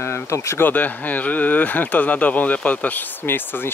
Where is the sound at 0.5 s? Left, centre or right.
Left.